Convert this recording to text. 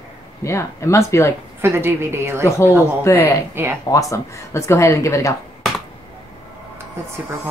Yeah, it must be like for the DVD, like the whole thing. Yeah. Awesome. Let's go ahead and give it a go. That's super cool.